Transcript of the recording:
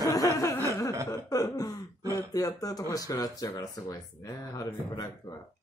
こうやってやったと欲しくなっちゃうからすごいですね。ハルビフラッグは。